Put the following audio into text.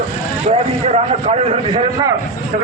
सोयाबीनचे रान काळे दिसायले ना.